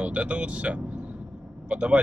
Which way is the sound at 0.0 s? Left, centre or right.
Right.